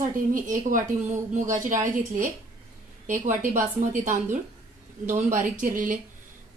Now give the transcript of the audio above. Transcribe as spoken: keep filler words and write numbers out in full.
साठी मी एक वाटी मुग मुगाची डाळ घेतली आहे, एक वाटी बासमती तांदूळ, दोन बारीक चिरलेले.